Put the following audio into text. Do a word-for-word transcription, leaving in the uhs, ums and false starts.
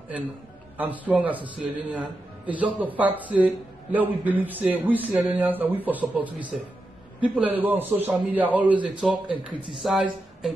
And I'm strong as a Sierra Leonean. It's just the fact say, let we believe say we Sierra Leoneans and we for support we self. People that go on social media always they talk and criticize and.